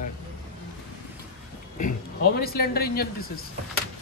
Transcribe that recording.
How many cylinder engine this is?